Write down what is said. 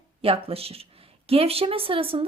Yaklaşır. Gevşeme sırasında